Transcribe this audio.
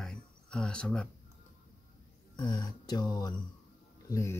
สำหรับ โจร หรือ